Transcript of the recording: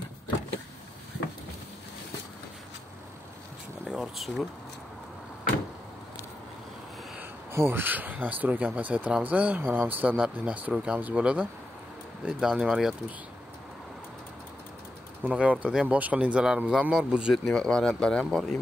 Shunday yoritishi bu. Xo'sh, настройка ni pasaytiramiz. Mana bu standartli настройка miz bo'ladi. Дальний моргать imiz. Bunaqa yoritadigan boshqa linzalarimiz ham bor, бюджетный variantlari ham bor.